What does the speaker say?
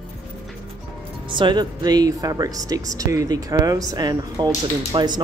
So that the fabric sticks to the curves and holds it in place.